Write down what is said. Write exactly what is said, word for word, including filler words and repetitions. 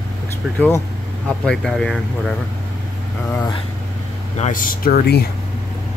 Looks pretty cool. I'll plate that in, whatever. Uh, nice sturdy.